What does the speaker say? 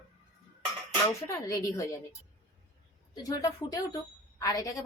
মাংসটা রেডি হয়ে যাবে। তো ঝোলটা ফুটে উঠুক, আর এটাকে।